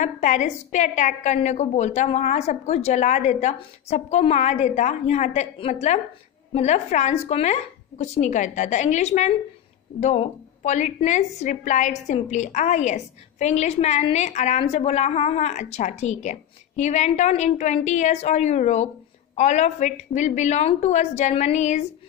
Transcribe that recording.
Paris पे attack करने को बोलता, वहाँ सबको जला देता, सबको मार देता, यहाँ तक मतलब फ्रांस को मैं कुछ नहीं करता। The Englishman though politeness replied simply, "Ah yes." फिर इंग्लिश मैन ने आराम से बोला, हाँ, अच्छा ठीक है। He went on, "In 20 years all Europe, all of it will belong to us. Germany is